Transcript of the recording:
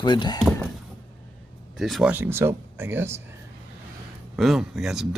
Liquid dishwashing soap, I guess. Boom, we got some.